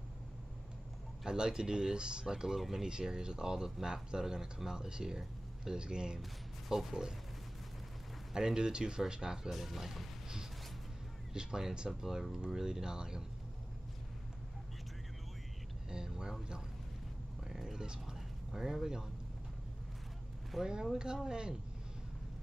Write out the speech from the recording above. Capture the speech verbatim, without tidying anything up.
I'd like to do this like a little mini-series with all the maps that are gonna come out this year for this game. Hopefully. I didn't do the two first maps because I didn't like 'em. Just plain and simple, I really did not like 'em. And where are we going? Where did they spawn at? Where are we going? Where are we going?